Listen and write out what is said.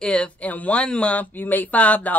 If in 1 month you make $5,